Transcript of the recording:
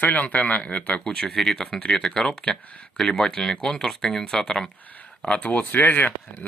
Антенна, это куча ферритов внутри этой коробки, колебательный контур с конденсатором, отвод связи.